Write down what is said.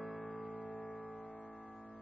(no speech)